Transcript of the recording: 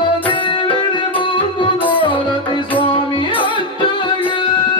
ದೇವಿಡಿ ಬಂದು ಸ್ವಾಮಿ.